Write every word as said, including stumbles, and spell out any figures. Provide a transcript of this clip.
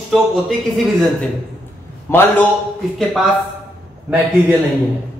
Stop होती है किसी भी रीजन से। मान लो इसके पास मटेरियल नहीं है।